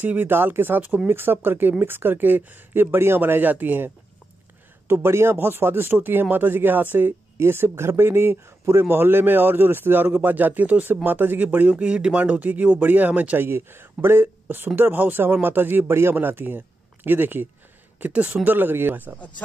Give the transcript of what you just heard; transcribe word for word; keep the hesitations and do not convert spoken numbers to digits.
हुई दाल के साथ उसको मिक्सअप करके मिक्स करके ये बड़ियाँ बनाई जाती हैं। तो बड़ियाँ बहुत स्वादिष्ट होती हैं माता जी के हाथ से। ये सिर्फ घर पे ही नहीं, पूरे मोहल्ले में और जो रिश्तेदारों के पास जाती हैं तो सिर्फ माता जी की बड़ियों की ही डिमांड होती है कि वो बड़ियाँ हमें चाहिए। बड़े सुंदर भाव से हमारे माता जी ये बड़ियाँ बनाती हैं। ये देखिए कितनी सुंदर लग रही है भाई साहब। अच्छा।